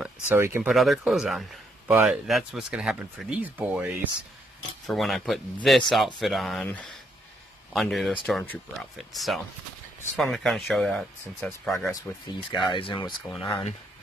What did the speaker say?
So he can put other clothes on. But that's what's going to happen for these boys for when I put this outfit on under the Stormtrooper outfit. So just wanted to kind of show that since that's progress with these guys and what's going on.